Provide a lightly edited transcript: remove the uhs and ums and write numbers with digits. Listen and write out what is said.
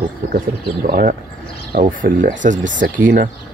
في كثرة الدعاء أو في الإحساس بالسكينة.